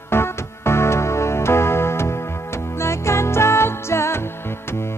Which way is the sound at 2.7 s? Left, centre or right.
Left.